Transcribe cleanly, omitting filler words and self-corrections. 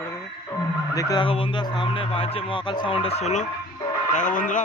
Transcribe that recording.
দেখতে থাকো বন্ধুরা, সামনে বাজছে মহাকাল সাউন্ডের সোলো। দেখো বন্ধুরা।